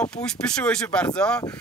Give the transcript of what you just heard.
Pośpieszyło się bardzo.